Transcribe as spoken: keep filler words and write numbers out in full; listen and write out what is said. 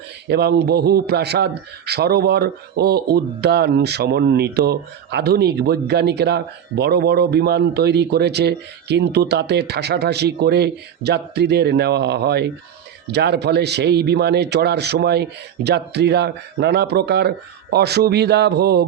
এবং বহু প্রাসাদ, সরোবর ও উদ্যান সমন্বিত। আধুনিক বৈজ্ঞানিকরা বড় বড় বিমান তৈরি করেছে, কিন্তু তাতে ঠাসাঠাসি করে যাত্রীদের নেওয়া হয়, যার ফলে সেই বিমানে চড়ার সময় যাত্রীরা নানা প্রকার অসুবিধা ভোগ।